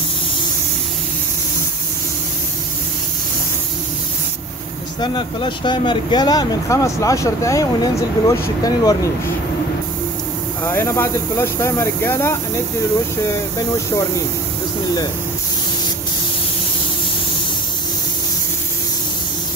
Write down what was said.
نستنى ال flash time يا رجاله من 5 ل 10 دقايق وننزل بالوش التاني الورنيش. هنا بعد ال flash time يا رجاله ندي للوش تاني وش ورنيش. بسم الله.